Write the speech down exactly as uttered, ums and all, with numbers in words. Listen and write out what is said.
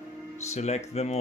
Select them all.